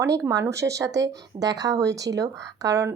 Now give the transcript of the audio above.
অনেক মানুষের সাথে দেখা হয়েছিল, কারণ।